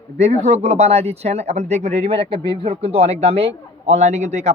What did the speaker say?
Baby ফ্রকগুলো বানায় দিচ্ছেন। আপনি দেখবেন রেডিমেড একটা বেবি ফ্রক কিন্তু অনেক দামে অনলাইনে কিন্তু এই।